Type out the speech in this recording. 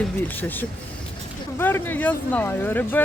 Більше. Реберню я знаю.